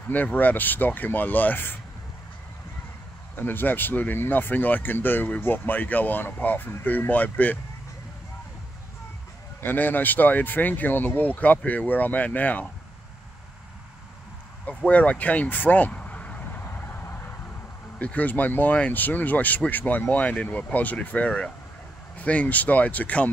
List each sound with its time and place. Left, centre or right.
0.1 s speech: left
3.3 s speech: left
9.6 s speech: left
14.7 s vehicle: centre
17.9 s speech: centre